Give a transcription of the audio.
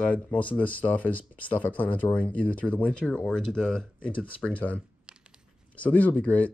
Most of this stuff is stuff I plan on throwing either through the winter or into the springtime. So these will be great.